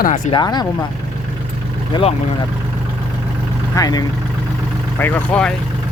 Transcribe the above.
น่าสีดานะผมว่า เดี๋ยวลองมือครับ ให้หนึ่ง ไปค่อยๆ